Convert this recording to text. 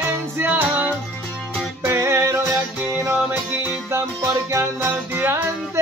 Pero de aquí no me quitan porque andan tirando.